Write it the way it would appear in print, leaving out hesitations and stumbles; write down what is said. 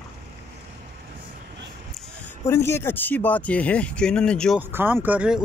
और इनकी एक अच्छी बात यह है कि इन्होंने जो काम कर रहे।